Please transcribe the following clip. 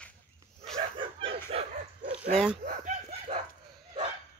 Vean.